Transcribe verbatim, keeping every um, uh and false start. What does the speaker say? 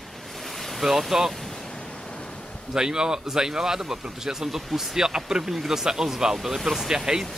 Bylo to zajímavá, zajímavá doba, protože jsem to pustil a první, kdo se ozval, byli prostě.